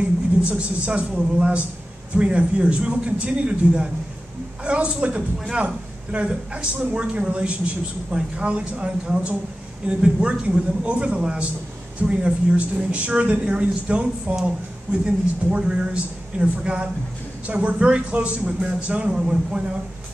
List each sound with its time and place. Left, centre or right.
0.4 s a woman's voice: right